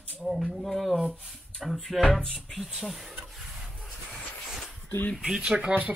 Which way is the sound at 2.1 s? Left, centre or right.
Centre.